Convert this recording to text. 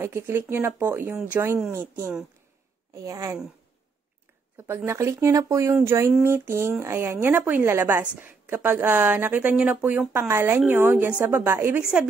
I-click nyo na po yung join meeting. Ayan. So, pag na-click nyo na po yung join meeting, ayan, yan na po yung lalabas. Kapag nakita nyo na po yung pangalan nyo dyan sa baba, ibig sabihin,